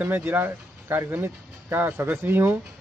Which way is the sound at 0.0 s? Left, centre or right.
Right.